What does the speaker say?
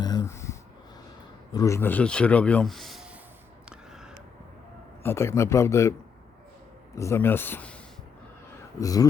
Różne rzeczy robią, a tak naprawdę zamiast zwrócić